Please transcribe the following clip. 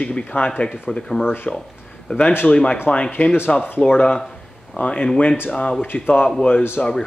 She could be contacted for the commercial. Eventually, my client came to South Florida and went what she thought was.